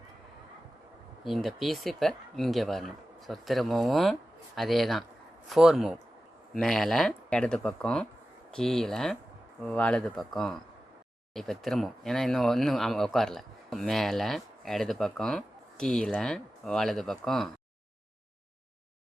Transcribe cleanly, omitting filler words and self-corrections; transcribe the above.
இந்த பீஸ் இப்போ இங்கே வரணும். ஸோ திரும்பவும் அதே தான், 4 மூவ். மேலே இடது பக்கம், கீழே வலது பக்கம். இப்போ திரும்பவும், ஏன்னா இன்னும் ஒன்றும் உட்காரல. மேலே இடது பக்கம், கீழே வலது பக்கம்.